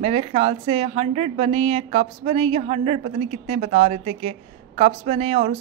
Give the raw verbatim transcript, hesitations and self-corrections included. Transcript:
मेरे ख़्याल से हंड्रेड बने हैं कप्स बने या हंड्रेड पता नहीं कितने बता रहे थे कि कप्स बने और।